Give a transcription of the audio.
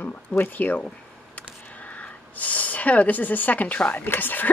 with you. So this is the second try because the